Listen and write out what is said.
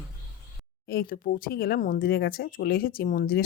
এই তো পৌঁছে গেলাম মন্দিরের কাছে, চলে এসেছি মন্দিরের।